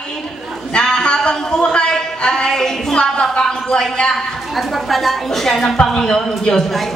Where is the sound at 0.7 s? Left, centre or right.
Centre.